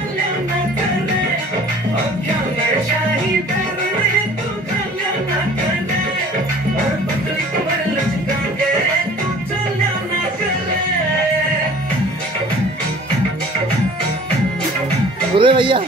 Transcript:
पूरे भैया।